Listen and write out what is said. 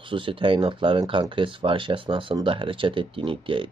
Xüsusi təyinatların konkret sifariş əsnasında hərəkət etdiyini iddia edir.